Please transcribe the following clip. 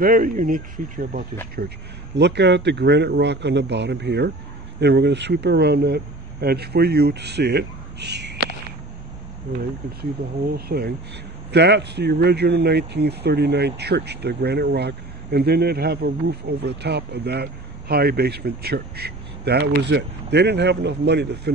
Very unique feature about this church. Look at the granite rock on the bottom here, and we're going to sweep around that edge for you to see it. All right, you can see the whole thing. That's the original 1939 church, the granite rock, and then it'd have a roof over the top of that high basement church. That was it. They didn't have enough money to finish.